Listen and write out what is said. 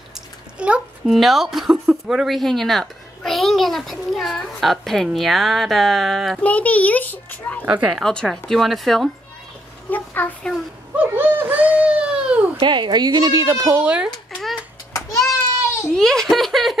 Nope. Nope. What are we hanging up? We're hanging a piñata. A piñata. Maybe you should try. Okay, I'll try. Do you want to film? Nope, I'll film. Woohoo! Okay, are you going to be the puller? Uh-huh. Yay! Yeah!